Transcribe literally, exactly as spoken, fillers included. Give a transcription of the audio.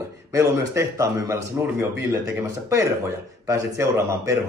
Meillä on myös tehtaan myymälässä Nurmion Ville tekemässä perhoja. Pääset seuraamaan perhoja.